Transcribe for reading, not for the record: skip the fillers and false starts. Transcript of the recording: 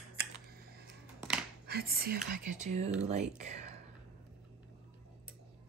Let's see if I could do like.